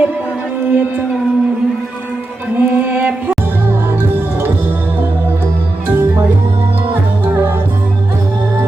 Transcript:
ไป จง แห่ ไม่